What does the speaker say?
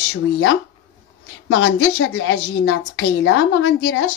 شوية، ما غنديرش هاد العجينة ثقيلة، ما غنديرهاش.